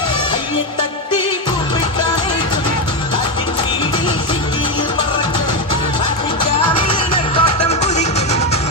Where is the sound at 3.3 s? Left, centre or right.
Centre.